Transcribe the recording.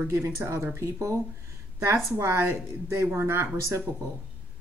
Giving to other people. That's why they were not reciprocal.